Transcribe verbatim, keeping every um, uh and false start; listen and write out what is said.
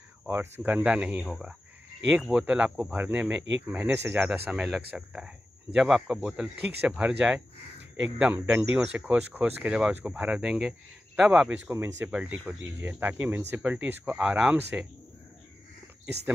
और गंदा नहीं होगा। एक बोतल आपको भरने में एक महीने से ज़्यादा समय लग सकता है। जब आपका बोतल ठीक से भर जाए, एकदम डंडियों से खोस खोस के जब आप इसको भर देंगे, तब आप इसको म्यूनसिपल्टी को दीजिए, ताकि म्यूनसिपल्टी इसको आराम से इस्तेमाल।